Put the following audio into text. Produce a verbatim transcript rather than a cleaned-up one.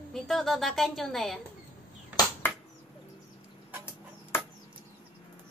ᱱᱤᱛᱚᱜ ᱫᱚ ᱫᱟᱠᱟᱧ ᱪᱚᱸᱫᱟᱭᱟ।